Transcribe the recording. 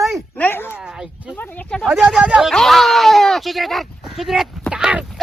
नाही. नाही. आधी आधी आधी. सुधरे धर, सुधरे धर.